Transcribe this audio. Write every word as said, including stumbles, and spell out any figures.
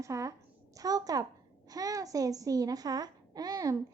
นะคะ เท่ากับห้าเศษสี่นะคะอ่า